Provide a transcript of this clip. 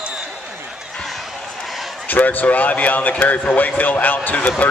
Trexler Ivy on the carry for Wakefield out to the